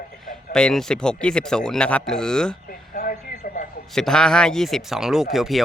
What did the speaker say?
เป็น 16-20-0 นะครับ หรือ 15-5-20 2 ลูกเพียวๆ